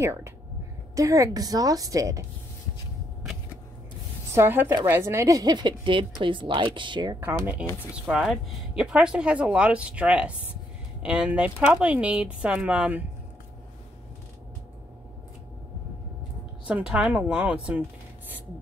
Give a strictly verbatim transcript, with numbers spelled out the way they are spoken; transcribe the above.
They're exhausted. So I hope that resonated. If it did, please like, share, comment, and subscribe. Your person has a lot of stress, and they probably need some, um, some time alone, some